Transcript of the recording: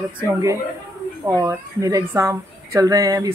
से होंगे और मेरे एग्ज़ाम चल रहे हैं अभी।